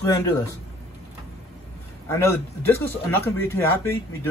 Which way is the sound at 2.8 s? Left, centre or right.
Centre.